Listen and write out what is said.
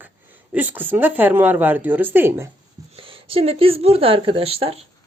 Üst kısımda fermuar var diyoruz değil mi? Şimdi biz burada arkadaşlar.